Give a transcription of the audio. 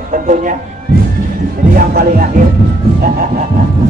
Tentunya. Jadi yang paling akhir.